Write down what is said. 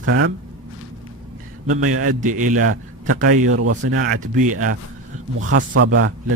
الفم، مما يؤدي إلى تغير وصناعة بيئة مخصبة.